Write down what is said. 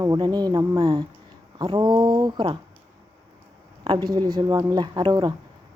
உடனே நம்ம அரோகரா அப்படின்னு சொல்லுவாங்கள்ல, அரோரா.